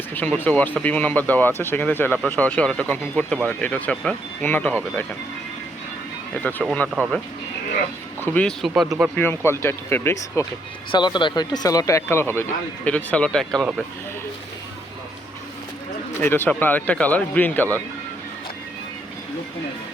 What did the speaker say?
Description বক্সে WhatsApp imo number দেওয়া আছে, সেখান থেকে চাইলে আপনারা সরাসরি অর্ডারটা কনফার্ম করতে পারেন। এটা হচ্ছে আপনার ওনাটা হবে, দেখেন এটা হচ্ছে ওনাটা হবে, খুবই super duper premium quality একটা ফেব্রিক্স। ওকে, সালোয়ারটা দেখো একটু, সালোয়ারটা এক কালার হবে, এটা হচ্ছে সালোয়ারটা এক কালার হবে। এটা হচ্ছে আপনার আরেকটা colour, green colour.